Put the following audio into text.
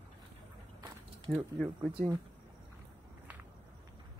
Yuk, yuk kucing.